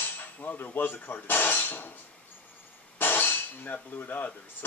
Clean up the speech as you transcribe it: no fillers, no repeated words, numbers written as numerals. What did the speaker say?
Well, there was a cartridge, and that blew it out of there. So.